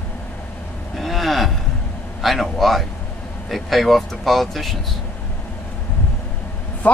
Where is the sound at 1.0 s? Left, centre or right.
Centre.